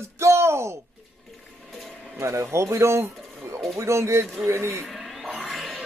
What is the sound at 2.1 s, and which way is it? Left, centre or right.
Speech, right.